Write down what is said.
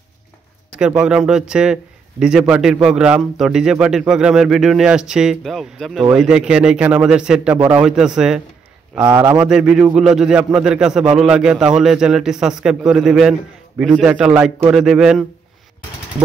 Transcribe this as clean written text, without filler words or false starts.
আজকের প্রোগ্রামটা হচ্ছে ডিজে পার্টির প্রোগ্রাম। তো ডিজে পার্টির প্রোগ্রামের ভিডিও নিয়ে আসছি। তো এই দেখেন এইখানে আমাদের সেটটা ভরা হইতেছে। আর আমাদের ভিডিওগুলো যদি আপনাদের কাছে ভালো লাগে তাহলে চ্যানেলটি সাবস্ক্রাইব করে দিবেন, ভিডিওতে একটা লাইক করে দেবেন।